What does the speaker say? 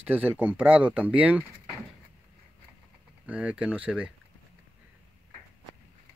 Este es el comprado también. Que no se ve.